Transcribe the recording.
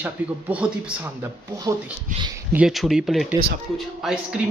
Shoppe को बहुत ही पसंद है, बहुत ही। ये छुरी, प्लेटें, सब कुछ, आइसक्रीम।